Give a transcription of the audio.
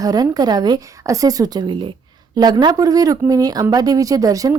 हरण करावे असे सुचविले. लग्नापूर्वी रुक्मिणी अंबादेवीचे दर्शन.